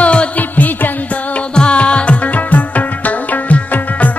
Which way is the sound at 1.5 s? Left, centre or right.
Left.